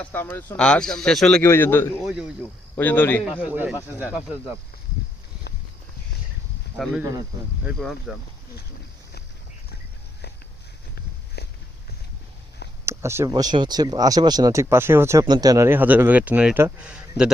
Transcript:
আর শেষ হলে কি ওই যে দড়ি। আশেপাশে হচ্ছে, আশেপাশে না, ঠিক পাশে হচ্ছে আপনার ট্যানারি, হাজারীবাগের ট্যানারিটা, যেটা।